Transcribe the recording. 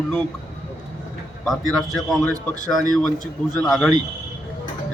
निवडणूक भारतीय राष्ट्रीय काँग्रेस पक्ष आणि वंचित बहुजन आघाडी.